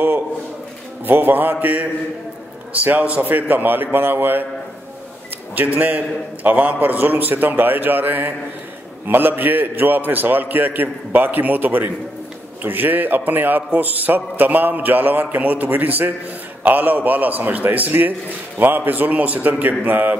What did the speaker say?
वो वहाँ के स्याह सफ़ेद का मालिक बना हुआ है। जितने अवाम पर जुल्म सितम ढाए जा रहे हैं, मतलब ये जो आपने सवाल किया कि बाकी मोतबरीन, तो ये अपने आप को सब तमाम झालावान के मोतबरीन से आला व बाला समझता है, इसलिए वहाँ पे जुल्म और सितम के।